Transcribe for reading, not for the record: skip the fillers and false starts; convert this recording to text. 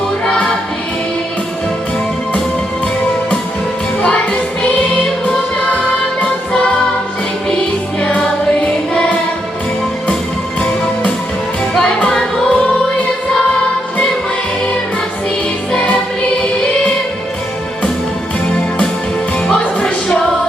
Журавлі. Хай не сміх луна там завжди пісня лине. Хай панує завжди мир на всій землі. Ось про що.